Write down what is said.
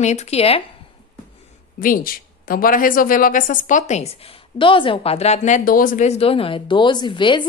Que é 20. Então, bora resolver logo essas potências. 12 ao quadrado não é 12 vezes 2, não. É 12 vezes